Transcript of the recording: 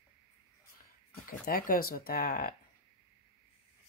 Okay, that goes with that.